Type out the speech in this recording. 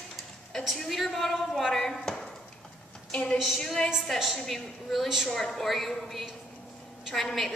A 2-liter bottle of water, and a shoelace that should be really short or you will be trying to make the